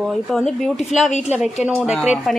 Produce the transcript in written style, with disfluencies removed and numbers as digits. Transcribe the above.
இப்போ வந்து பியூட்டிஃபுல்லாக வீட்டில் வைக்கணும், டெக்கரேட் பண்ணி.